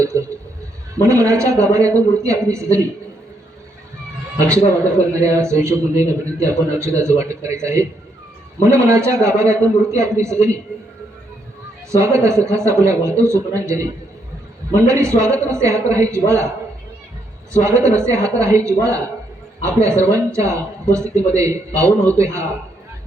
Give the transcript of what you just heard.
करतो. मन मनाच्या गाभाऱ्यात मूर्ती आपली सजली. अक्षदा वाटप करणाऱ्या स्वयंसेवक मंडळींना विनंती, आपण अक्षदाचं वाटप करायचं आहे. मन मनाच्या गाभाऱ्यात मूर्ती आपली सजली, स्वागत असं खास आपल्या वाहतो सुमनांजली. मंडळी, स्वागत नसे हात आहे जिवाळा, स्वागत नसे हात आहे जिवाळा. आपल्या सर्वांच्या उपस्थितीमध्ये पावन होतोय हा.